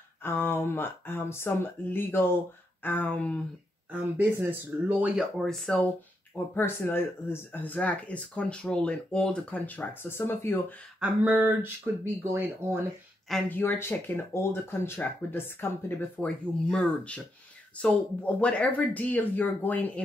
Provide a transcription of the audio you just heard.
Some legal business lawyer or so, or personal zaak is controlling all the contracts. So some of you, a merge could be going on and you're checking all the contract with this company before you merge. So whatever deal you're going in.